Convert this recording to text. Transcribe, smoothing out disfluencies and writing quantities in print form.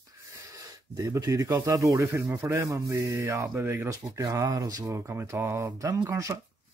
Det betyr ikke at det er dårlige filmer for det, men vi, ja, beveger oss borti her, og så kan vi ta den, kanskje.